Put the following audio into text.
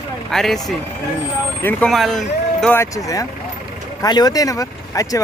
RSC. इनको माल दो अच्छे से, हाँ? खाली होते हैं ना पर अच्छे।